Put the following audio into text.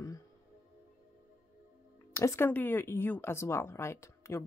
This can be you as well, right?